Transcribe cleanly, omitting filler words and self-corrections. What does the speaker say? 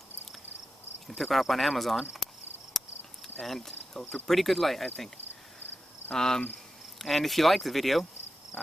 You can pick one up on Amazon, and it's a pretty good light, I think. And if you like the video,